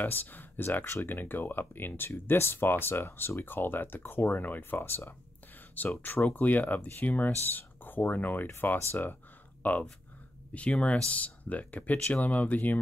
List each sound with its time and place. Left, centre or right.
0.0 s speech: left
0.7 s speech: left
8.9 s a sound: left
10.5 s speech: left